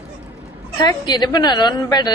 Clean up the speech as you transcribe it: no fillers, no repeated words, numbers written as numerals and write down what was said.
Thakkide bana ron beçare.